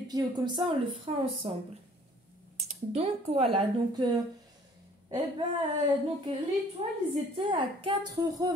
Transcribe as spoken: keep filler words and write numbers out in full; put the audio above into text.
Puis comme ça, on le fera ensemble. Donc voilà, donc, euh, eh ben, donc les toiles, ils étaient à quatre euros.